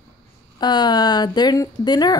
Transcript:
Dinner.